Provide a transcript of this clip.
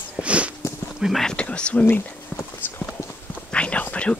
We might have to go swimming. It's cold. I know, but who